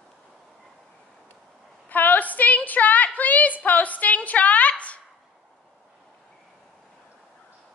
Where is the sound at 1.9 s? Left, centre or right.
Left.